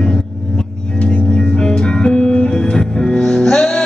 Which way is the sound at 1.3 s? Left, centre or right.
Centre.